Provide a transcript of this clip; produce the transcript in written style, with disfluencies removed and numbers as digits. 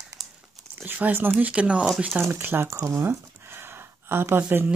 Ich weiß noch nicht genau, ob ich damit klarkomme. Aber wenn